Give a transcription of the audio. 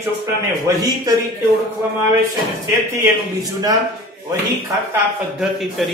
ચોપડાને વહી તરીકે ઓળખવામાં આવે છે અને તેથી એનું બીજું નામ વહી ખાતા પદ્ધતિ તરીકે.